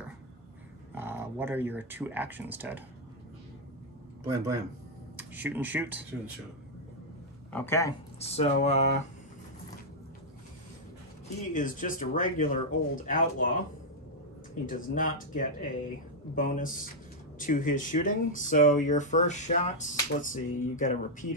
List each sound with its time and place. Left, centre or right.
0.9 s speech: centre
4.2 s speech: centre
7.5 s speech: centre
8.2 s speech: left
11.5 s speech: left
14.7 s speech: left